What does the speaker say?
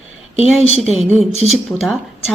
AI 시대에는 지식보다